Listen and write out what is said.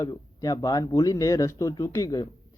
ત્યાં ભાન ભૂલીને રસ્તો ચૂકી ગયો.